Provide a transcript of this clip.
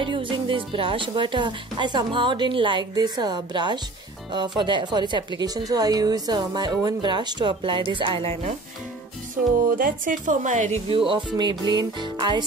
Using this brush, but I somehow didn't like this brush for its application, so I use my own brush to apply this eyeliner. So that's it for my review of Maybelline.